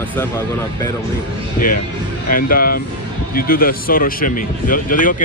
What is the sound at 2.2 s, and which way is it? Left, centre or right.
Speech, left.